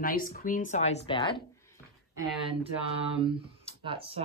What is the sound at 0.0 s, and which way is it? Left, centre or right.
Speech, left.